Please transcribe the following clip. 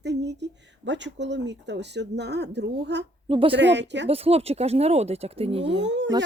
Актинідій. Бачу коломікта, ось одна, друга. Ну, третя. Без хлопчика ж не родить актинідія. Ну,